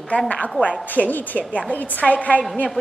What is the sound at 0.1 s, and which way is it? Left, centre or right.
A woman's voice, left.